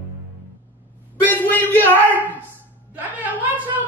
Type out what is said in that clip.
Bitch, when you get herpes? Donnell, watch your